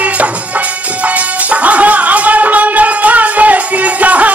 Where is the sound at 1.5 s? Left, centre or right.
Right.